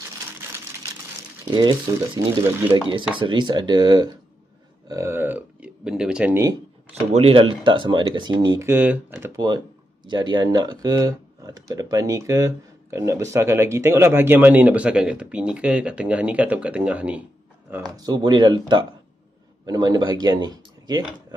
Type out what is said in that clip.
Okay, so kat sini dia bagi lagi aksesoris, ada benda macam ni. So bolehlah letak sama ada kat sini ke, ataupun jari anak ke, atau kat depan ni ke. Kalau nak besarkan lagi, tengoklah bahagian mana yang nak besarkan, kat tepi ni ke, kat tengah ni ke, atau kat tengah ni. So bolehlah letak mana-mana bahagian ni. Okay.